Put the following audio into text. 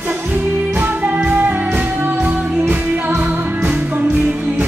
Κι ας γίνονται όνειρα των.